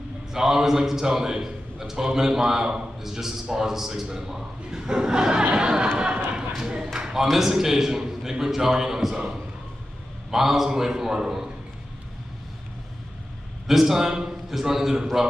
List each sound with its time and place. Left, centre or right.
0.3 s a man's voice: centre
5.9 s a sound: centre
7.2 s a man's voice: centre
10.3 s a man's voice: centre
13.7 s a man's voice: centre